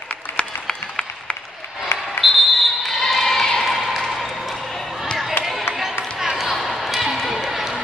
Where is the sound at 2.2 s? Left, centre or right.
Centre.